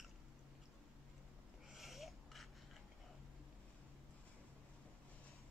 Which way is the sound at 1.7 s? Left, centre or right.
Centre.